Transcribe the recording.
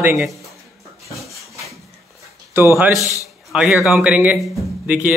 देंगे। तो हर्ष आगे का काम करेंगे। देखिए।